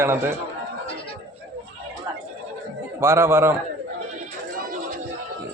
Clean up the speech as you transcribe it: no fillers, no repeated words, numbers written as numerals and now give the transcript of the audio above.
வார வாரம்.